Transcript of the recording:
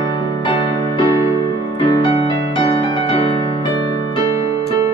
(no speech)